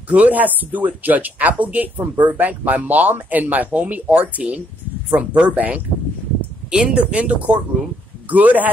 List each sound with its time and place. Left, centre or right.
0.1 s speech: right